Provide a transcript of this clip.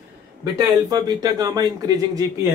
बेटा alpha beta gamma increasing GP.